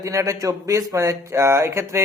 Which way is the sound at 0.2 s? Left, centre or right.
Right.